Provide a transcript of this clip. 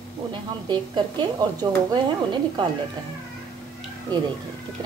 उन्हें हम देख करके और जो हो गए हैं उन्हें निकाल लेते हैं। ये देखिए कितने।